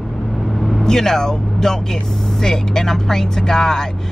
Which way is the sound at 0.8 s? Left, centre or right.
Centre.